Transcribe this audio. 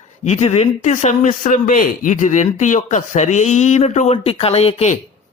ఇటు రెంటి సమ్మిశ్రంబే, ఇటు రెంటి యొక్క సరి అయినటువంటి కలయికే.